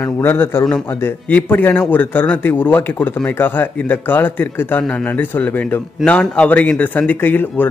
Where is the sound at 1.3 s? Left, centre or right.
Left.